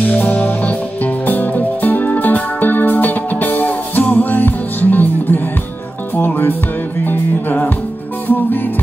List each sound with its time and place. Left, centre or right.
0.0 s music: left